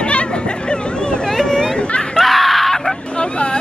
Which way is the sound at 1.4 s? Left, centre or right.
Left.